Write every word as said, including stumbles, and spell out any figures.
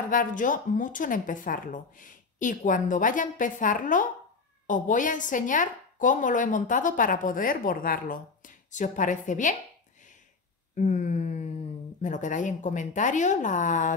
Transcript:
Tardar yo mucho en empezarlo. Y cuando vaya a empezarlo, os voy a enseñar cómo lo he montado para poder bordarlo. Si os parece bien, mmm, me lo quedáis en comentarios, la